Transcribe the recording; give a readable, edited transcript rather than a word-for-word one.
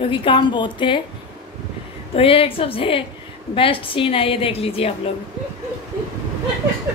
क्योंकि काम बहुत थे। तो ये एक सबसे बेस्ट सीन है, ये देख लीजिए आप लोग।